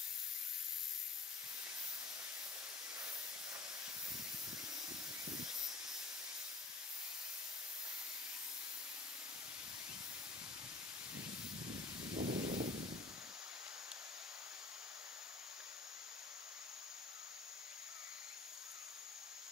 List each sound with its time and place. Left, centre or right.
12.2 s rustling leaves: right